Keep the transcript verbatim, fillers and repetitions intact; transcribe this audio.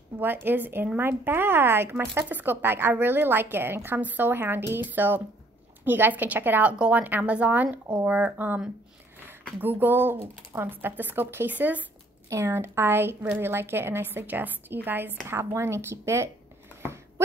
What is in my bag? My stethoscope bag. I really like it and it comes so handy. So you guys can check it out. Go on Amazon or um, Google um, stethoscope cases. And I really like it, and I suggest you guys have one and keep it.